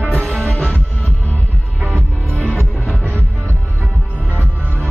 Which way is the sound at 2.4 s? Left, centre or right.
Left.